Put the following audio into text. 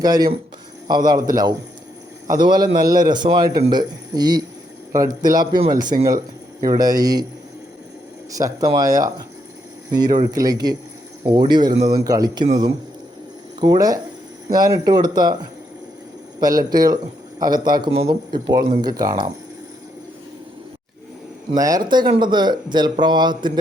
കാര്യം അവതാളത്തിലാവും. അതുപോലെ നല്ല രസമായിട്ടുണ്ട് ഈ റെഡ് തിലാപ്പിയ മത്സ്യങ്ങൾ ഇവിടെ ഈ ശക്തമായ നീരൊഴുക്കിലേക്ക് ഓടി വരുന്നതും കളിക്കുന്നതും കൂടെ ഞാനിട്ട് കൊടുത്ത പെല്ലറ്റുകൾ അകത്താക്കുന്നതും ഇപ്പോൾ നിങ്ങൾക്ക് കാണാം. നേരത്തെ കണ്ടത് ജലപ്രവാഹത്തിന്റെ.